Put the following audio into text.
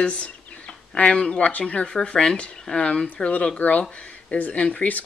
I'm watching her for a friend. Her little girl is in preschool.